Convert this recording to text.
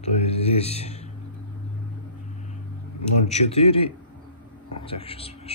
То есть здесь 0,4. Так, сейчас.